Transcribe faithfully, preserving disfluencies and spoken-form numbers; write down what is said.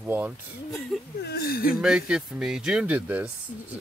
Want. You make it for me. June did this.